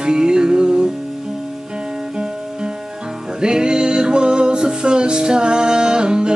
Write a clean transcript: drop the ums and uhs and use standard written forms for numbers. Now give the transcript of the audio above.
Feel when it was the first time.